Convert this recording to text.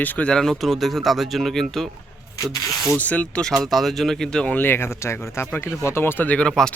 বিশেষ করে যারা নতুন উদ্যোক্তা তাদের জন্য কিন্তু, তো হোলসেল তো তাদের জন্য কিন্তু অনলি 1000 টাকা করে। তারপর কিন্তু প্রথম অবস্থায় যে কোনো 5টা।